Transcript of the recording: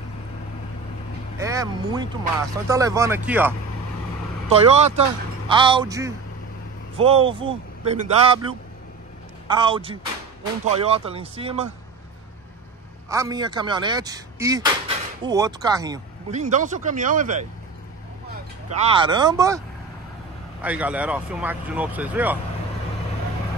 É muito massa. Então tá levando aqui, ó, Toyota, Audi, Volvo, BMW, Audi, um Toyota lá em cima, a minha caminhonete e o outro carrinho. Lindão seu caminhão, hein, velho? Caramba! Aí, galera, ó, filmar aqui de novo pra vocês verem, ó.